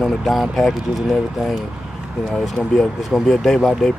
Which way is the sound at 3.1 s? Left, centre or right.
Centre.